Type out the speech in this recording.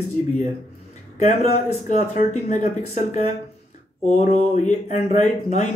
GB है। Camera इसका 13 megapixel का है और ये एंड्रॉयड 9।